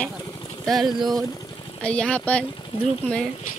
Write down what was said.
तर लोग और यहाँ पर धूप में।